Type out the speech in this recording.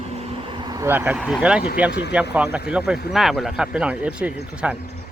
แล้วก็สิกำลังสิเตรียมสิ่งเตรียมของก็สิลงไปข้างหน้าหมดแล้วครับพี่น้อง FC ทุกท่าน